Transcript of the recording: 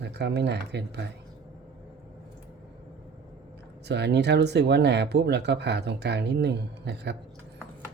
แล้วก็ไม่หนาเกินไป ส่วนอันนี้ถ้ารู้สึกว่าหนาปุ๊บเราก็ผ่าตรงกลางนิดนึงนะครับ